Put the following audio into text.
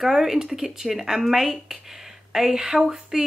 Go into the kitchen and make a healthy